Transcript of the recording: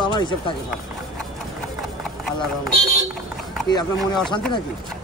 আমার হিসেব থাকে সব, আল্লাহর রহমত। কি আপনার মনে অশান্তি নাকি?